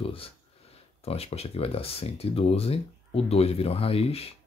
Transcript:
12. Então a resposta aqui vai dar 112. O 2 vira uma raiz.